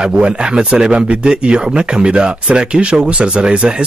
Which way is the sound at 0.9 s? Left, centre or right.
Right.